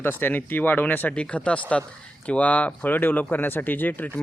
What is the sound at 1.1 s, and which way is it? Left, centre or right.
Speech, left.